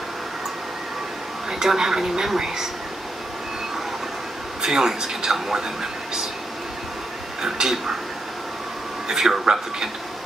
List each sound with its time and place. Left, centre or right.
1.5 s speech: centre
4.6 s speech: centre
7.4 s speech: centre
9.0 s speech: centre